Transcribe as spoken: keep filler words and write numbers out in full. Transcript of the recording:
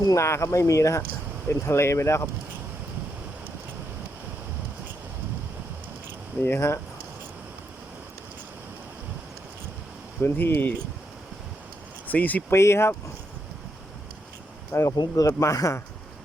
ทุ่งนาครับไม่มีนะฮะเป็นทะเลไปแล้วครับ นี่ฮะ พื้นที่ สี่สิบ ปีครับ ตั้งแต่ผมเกิดมา